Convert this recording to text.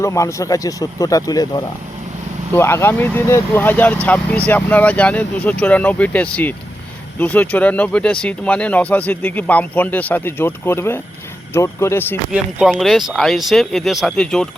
মানুষের কাছে সত্যটা তুলে ধরা। তো আগামী দিনে 2026-এ আপনারা জানেন 294টা সিট, 294টা সিট মানে নওশাদ সিদ্দিকী বামফ্রন্টের সাথে জোট করবে, জোট করে সিপিএম, কংগ্রেস, আইএসএফ এদের সাথে জোট।